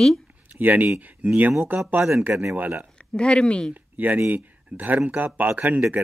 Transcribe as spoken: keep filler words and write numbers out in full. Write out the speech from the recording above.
यानी नियमों का पालन करने वाला। धर्मी यानी धर्म का पाखंड।